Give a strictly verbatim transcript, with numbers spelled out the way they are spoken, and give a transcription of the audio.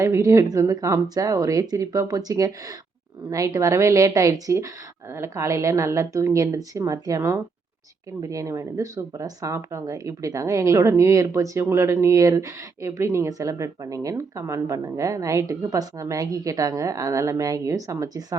Video எடுத்து வந்து காமிச்சா ஒரே சிரிப்பாக போச்சுங்க. நைட்டு வரவே லேட் ஆகிடுச்சி. அதனால் காலையில் நல்லா தூங்கி எழுந்திரிச்சி மத்தியானம் சிக்கன் பிரியாணி வாங்கிட்டு வந்து சூப்பராக சாப்பிட்டோங்க. இப்படி தாங்க எங்களோட நியூ இயர் போச்சு. உங்களோட நியூ இயர் எப்படி நீங்கள் செலிப்ரேட் பண்ணீங்கன்னு கமெண்ட் பண்ணுங்கள். நைட்டுக்கு பசங்க மேகி கேட்டாங்க, அதனால் மேகியும் சமைச்சி சாப்பிட்டோம்.